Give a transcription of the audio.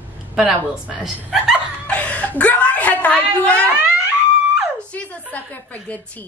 But I will smash. Girl, I had to hype you up. She's a sucker for good tea.